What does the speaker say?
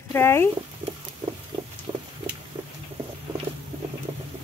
Vrij.